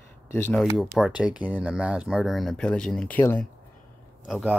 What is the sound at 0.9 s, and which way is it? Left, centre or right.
Speech, centre.